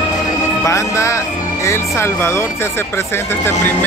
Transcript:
Banda El Salvador se hace presente este